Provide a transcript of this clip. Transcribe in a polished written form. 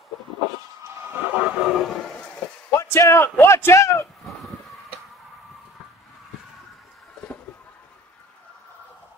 Watch out! Watch out!